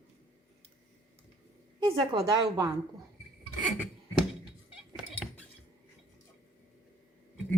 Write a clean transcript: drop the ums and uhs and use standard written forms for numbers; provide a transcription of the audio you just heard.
І закладаю в банку.